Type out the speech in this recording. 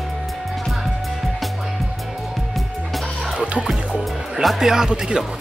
特にこうラテアート的なもの。